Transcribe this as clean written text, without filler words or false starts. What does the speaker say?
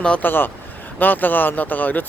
나왔다가 나왔다가 안 나왔다가.